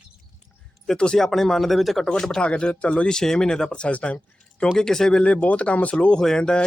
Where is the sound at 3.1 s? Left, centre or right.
Centre; by 4.6 s left.